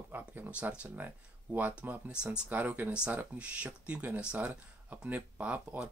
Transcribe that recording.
आपके अनुसार चलना है। वो आत्मा अपने संस्कारों के अनुसार, अपनी शक्तियों के अनुसार, अपने पाप और